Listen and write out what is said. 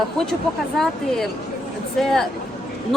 Хочу показати це.